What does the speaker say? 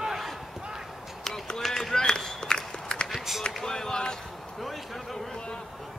Well played, Reds. Excellent play, lads. No, you can't.